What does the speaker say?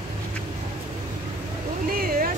قولي.